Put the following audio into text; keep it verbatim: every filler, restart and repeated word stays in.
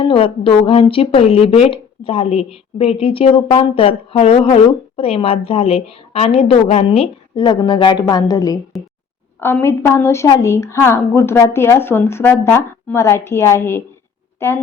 वर दोघांची पहिली भेट झाली. भेटीचे रूपांतर हळूहळू प्रेमात झाले आणि दोघांनी लग्नगाठ बांधली. अमित भानुशाली हा गुजराती असून श्रद्धा मराठी आहे. त्यांनी.